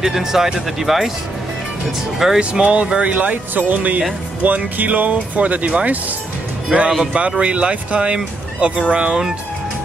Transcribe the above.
Inside of the device. It's very small, very light, so only 1 kilo for the device. You have a battery lifetime of around